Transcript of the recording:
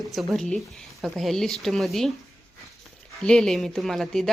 भरली. हो का, ह्या लिस्टमध्ये लिहिले मी तुम्हाला ती.